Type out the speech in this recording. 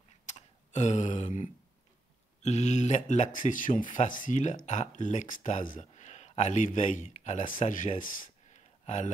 L'accession facile à l'extase, à l'éveil, à la sagesse, à